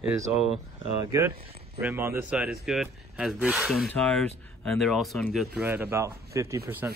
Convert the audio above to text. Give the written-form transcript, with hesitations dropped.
is all good. Rim on this side is good, has Bridgestone tires, and they're also in good thread, about 50%